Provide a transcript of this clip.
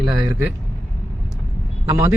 இருக்குது. நம்ம வந்து.